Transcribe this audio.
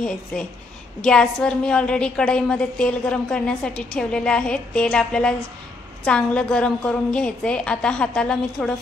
घ्यायचे. गॅसवर मी ऑलरेडी कढईमध्ये तेल गरम करण्यासाठी ठेवलेले आहे. तेल आपल्याला चांगलं गरम करून घ्यायचं आहे. आता हाताला मी थोडं